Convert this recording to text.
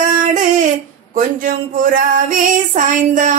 கொஞ்சம் புறாவே சாய்ந்தாடு.